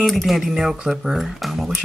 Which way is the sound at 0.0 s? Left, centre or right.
Centre.